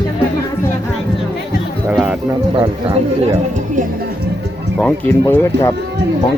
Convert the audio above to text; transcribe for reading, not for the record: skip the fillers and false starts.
ตลาดนัดบ้านขามเปี้ยว ของกินเบิร์ดครับของ